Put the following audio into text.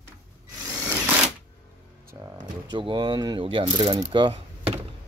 자, 이쪽은 여기 안 들어가니까.